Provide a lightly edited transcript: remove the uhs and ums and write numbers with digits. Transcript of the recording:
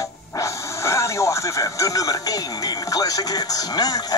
Radio 8 FM, de nummer 1 in Classic Hits. Nu.